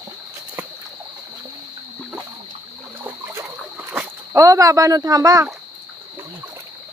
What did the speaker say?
ओ बाबानो, थांबा.